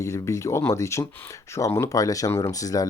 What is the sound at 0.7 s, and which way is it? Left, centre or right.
Speech, left.